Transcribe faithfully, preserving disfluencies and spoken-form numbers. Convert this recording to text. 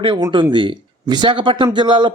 ఉంటుంది. విశాఖపట్నం జిల్లాలో.